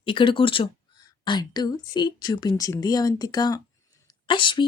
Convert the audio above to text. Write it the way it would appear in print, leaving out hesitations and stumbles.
ఇక్కడ కూర్చో అంటూ సీట్ చూపించింది అవంతిక. అశ్వి.